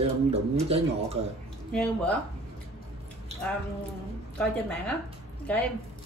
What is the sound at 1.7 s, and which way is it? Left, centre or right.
Speech, centre.